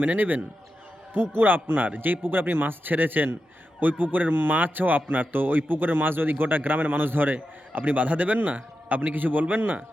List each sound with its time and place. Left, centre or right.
0.0 s speech: right
1.1 s speech: right